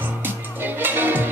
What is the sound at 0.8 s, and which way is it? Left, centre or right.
Music, right.